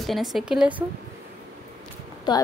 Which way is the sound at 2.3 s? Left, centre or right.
Centre.